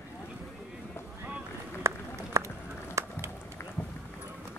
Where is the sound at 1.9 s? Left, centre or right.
Right.